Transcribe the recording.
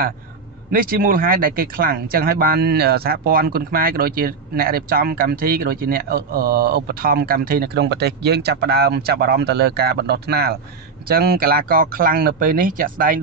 នេះជាមូលហេតុដែលគេខ្លាំងអញ្ចឹងហើយបានសហព័ន្ធគុនខ្មែរក៏ដូចជាអ្នករៀបចំកម្មវិធីក៏ដូចជាអ្នកឧបត្ថម្ភកម្មវិធីនៅក្នុងប្រទេសយើងចាប់ផ្ដើមចាប់អារម្មណ៍ទៅលើការបណ្ដុះថ្នាលអញ្ចឹងកីឡាករខ្លាំងនៅពេលនេះជាក់ស្ដែង។